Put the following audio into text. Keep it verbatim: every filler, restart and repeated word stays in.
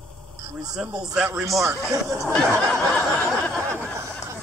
Resembles that remark.